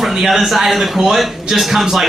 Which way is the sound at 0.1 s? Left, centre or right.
Centre.